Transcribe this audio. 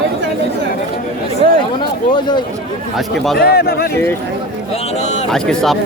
আজকে বাজার আপনার শেষ। আজকে চাপ।